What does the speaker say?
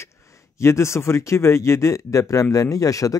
7.02 ve 7 depremlerini yaşadık.